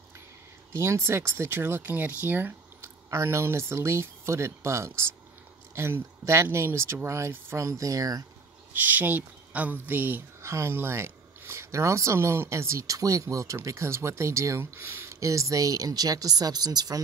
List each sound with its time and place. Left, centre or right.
0.7 s speech: right
1.9 s speech: right
2.8 s speech: right
8.7 s speech: right
10.4 s speech: right
14.8 s speech: right
15.1 s speech: right